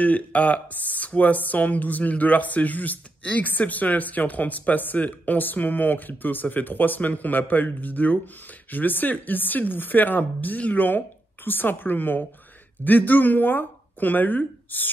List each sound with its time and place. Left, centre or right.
0.0 s speech: left